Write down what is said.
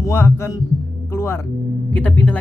Semua akan keluar. Kita pindah.